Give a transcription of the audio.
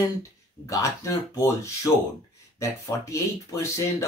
Gartner poll showed that 48%